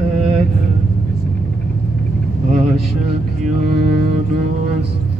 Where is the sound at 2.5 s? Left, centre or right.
Right.